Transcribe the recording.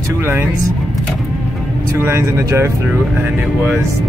Two lines in the drive-through, and it was